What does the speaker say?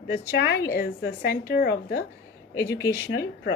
The child is the center of the educational process.